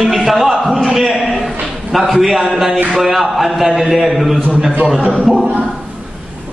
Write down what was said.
믿다가 도중에 나 교회 안 다닐 거야, 안 다닐래 그러면서 그냥 떨어져. 뭐?